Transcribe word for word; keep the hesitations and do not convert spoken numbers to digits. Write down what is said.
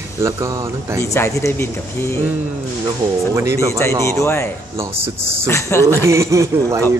แล้วก็ตั้งแต่ ดีใจที่ได้บินกับพี่ อืมโอ้โห วันนี้แบบว่า ดีใจดีด้วย หล่อสุดๆเอ้ยวัย